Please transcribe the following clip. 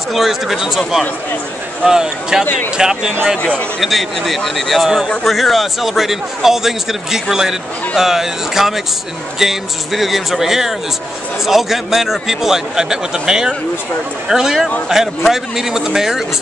Glorious convention so far? Captain Redgo. Indeed, indeed, indeed. Yes, we're here celebrating all things kind of geek related, comics and games. There's video games over here. And there's all kind of manner of people. I met with the mayor earlier. I had a private meeting with the mayor. It was